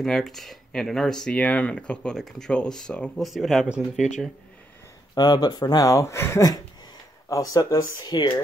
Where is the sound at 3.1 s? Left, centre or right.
Centre.